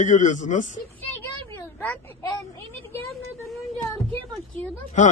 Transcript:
Görüyorsunuz? Hiçbir şey görmüyoruz. Ben Emir gelmeden önce arkaya bakıyordum. Ha.